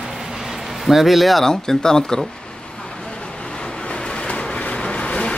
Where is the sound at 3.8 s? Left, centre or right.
Left.